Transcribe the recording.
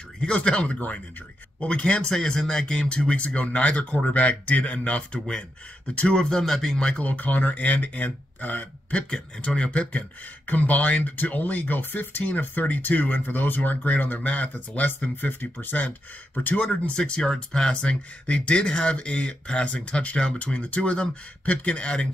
He goes down with a groin injury. What we can say is in that game 2 weeks ago, neither quarterback did enough to win. The two of them, that being Michael O'Connor and Pipkin, Antonio Pipkin, combined to only go 15 of 32, and for those who aren't great on their math, that's less than 50%, for 206 yards passing. They did have a passing touchdown between the two of them, Pipkin adding